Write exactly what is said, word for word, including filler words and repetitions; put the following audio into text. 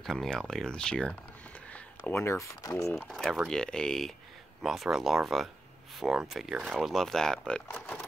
Coming out later this year. I wonder if we'll ever get a Mothra larva form figure. I would love that, but